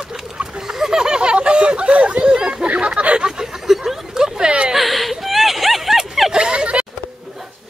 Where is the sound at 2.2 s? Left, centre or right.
Right.